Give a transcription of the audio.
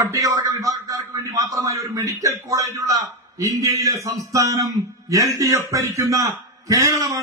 പട്ടികവർഗ വിഭാഗക്കാർക്ക് വേണ്ടി മാത്രമായി ഒരു മെഡിക്കൽ കോളേജുള്ള ഇന്ത്യയിലെ സംസ്ഥാനം LDF ഭരിക്കുന്ന കേരളമാണ്.